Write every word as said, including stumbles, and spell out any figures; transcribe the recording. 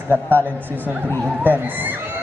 Got Talent Season three Intense.